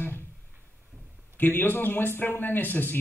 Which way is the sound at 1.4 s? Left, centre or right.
Left.